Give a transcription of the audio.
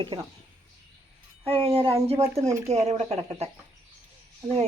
വെക്കണം. അത് കഴിഞ്ഞാൽ 5-10 മിനിറ്റ് നേരം ഇവിടെ കിടക്കട്ടെ. അത്.